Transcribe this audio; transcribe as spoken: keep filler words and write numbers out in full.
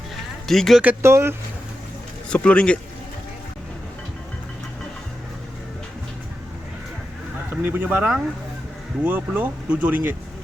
Tiga ketul sepuluh ringgit. Macam ni punya barang dua puluh tujuh ringgit.